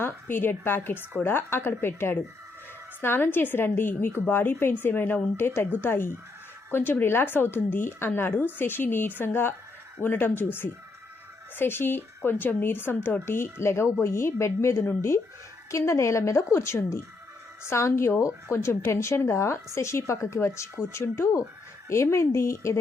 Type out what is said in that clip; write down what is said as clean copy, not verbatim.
Period packets కూడా అక్కడ పెట్టాడు. స్నానం చేసి రండి, మీకు బాడీ పెయిన్స్ ఏమైనా ఉంటే తగ్గుతాయి, కొంచెం రిలాక్స్ అవుతుంది అన్నాడు శశి నీరసంగా ఉండటం చూసి. శశి కొంచెం నీరసంతో లెగవబోయి బెడ్ మీద నుండి కింద నేల మీద కూర్చుంది. సాంగ్యో కొంచెం టెన్షన్గా శశి పక్కకి వచ్చి కూర్చుంటూ, ఏమైంది?